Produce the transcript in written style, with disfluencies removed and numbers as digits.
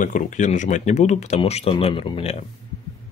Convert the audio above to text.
На круг я нажимать не буду, потому что номер у меня.